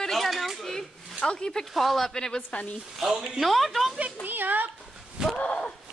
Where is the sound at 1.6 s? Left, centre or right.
Centre.